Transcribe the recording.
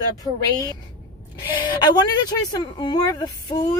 The parade. I wanted to try some more of the food.